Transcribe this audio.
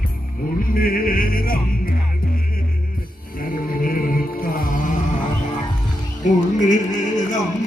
ഉള്ളേരങ്ങളെ. മുള്ളേരം.